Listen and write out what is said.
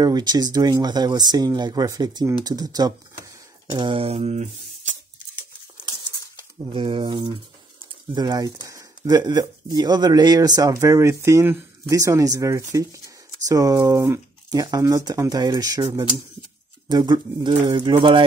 Which is doing what I was saying, like reflecting to the top the light. The other layers are very thin. This one is very thick. So yeah, I'm not entirely sure, but the Globalive